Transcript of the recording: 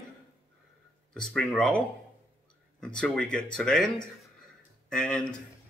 The spring roll until we get to the end, and